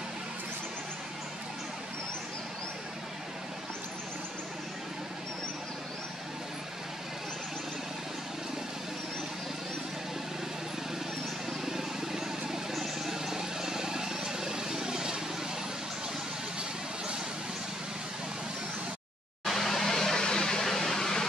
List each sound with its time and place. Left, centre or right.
11.6 s vehicle: centre
19.4 s vehicle: centre; by 20.6 s left
20.6 s a sound: centre